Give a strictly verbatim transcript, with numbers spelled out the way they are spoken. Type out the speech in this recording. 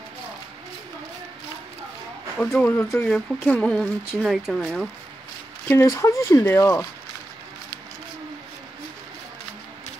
어쩌고 저쪽에 포켓몬 진화 있잖아요. 걔네 사주신대요.